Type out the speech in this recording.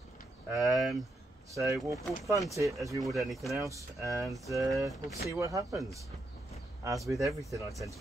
So we'll plant it as we would anything else, and we'll see what happens. As with everything I tend to